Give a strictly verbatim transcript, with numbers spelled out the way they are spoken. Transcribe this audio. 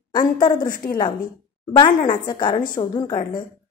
अंतर्दृष्टी लावली, भांडणाचं कारण शोधून काढलं.